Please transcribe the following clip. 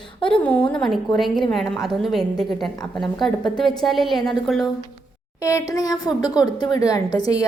ഒരു 3 മണിക്കൂറെങ്കിലും വേണം അതൊന്ന് വെന്ത് കിട്ടാൻ. അപ്പം നമുക്ക് അടുപ്പത്ത് വെച്ചാലല്ലേ നടക്കുള്ളൂ. ഏട്ടന് ഞാൻ ഫുഡ് കൊടുത്ത് വിടുകയാണ് കേട്ടോ ചെയ്യുക.